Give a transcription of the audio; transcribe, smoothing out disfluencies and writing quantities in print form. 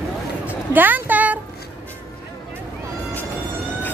Ganter.